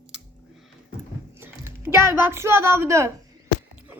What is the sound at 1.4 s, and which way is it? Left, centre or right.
A woman's voice, centre.